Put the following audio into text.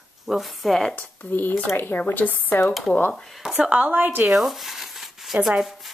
will fit these right here, which is so cool. So all I do is I